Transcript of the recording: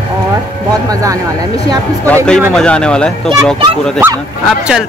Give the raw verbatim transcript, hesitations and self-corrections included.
और बहुत मज़ा आने वाला है। मिशी आप किसको वाकई में मज़ा आने वाला है, तो ब्लॉग को पूरा देखना। अब चल।